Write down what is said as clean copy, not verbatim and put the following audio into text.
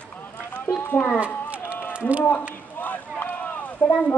ピッチャー、美穂、背番号。